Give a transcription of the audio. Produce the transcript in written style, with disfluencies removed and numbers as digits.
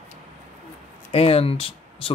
And so